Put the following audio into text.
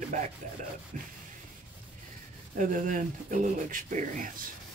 To back that up, other than a little experience.